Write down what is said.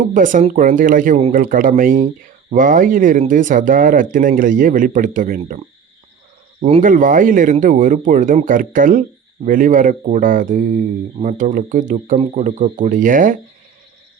பசந்த் குழந்தைகளாகிய உங்கள் கடமை வாயிலிருந்து சதா ரத்தினங்களையே வெளிப்படுத்த வேண்டும். உங்கள் வாயிலிருந்து ஒரு பொழுதும் கற்கள் வெளிவரக்கூடாது. மற்றவர்களுக்கு துக்கம் கொடுக்கக்கூடிய.